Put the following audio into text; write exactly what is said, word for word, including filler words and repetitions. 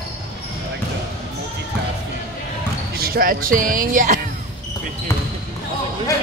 I like the multitasking, keeping score, stretching Stretching, yeah. and I was like,